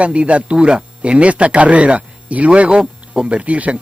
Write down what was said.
Candidatura en esta carrera y luego convertirse en